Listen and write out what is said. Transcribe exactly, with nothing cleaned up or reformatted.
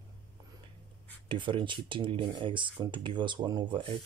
Differentiating ln x is going to give us one over x.